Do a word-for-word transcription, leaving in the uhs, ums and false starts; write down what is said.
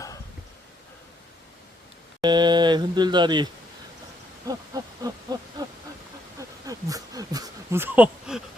에 흔들다리. 무서워.